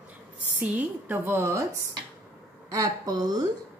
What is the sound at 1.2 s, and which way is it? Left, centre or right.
Speech, right.